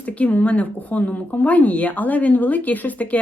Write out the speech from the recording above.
Таким у мене в кухонному комбайні є, але він великий, щось таке.